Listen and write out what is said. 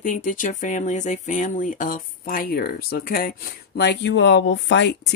Think that your family is a family of fighters, okay? Like you all will fight to